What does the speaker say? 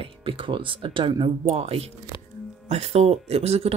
because I don't know why I thought it was a good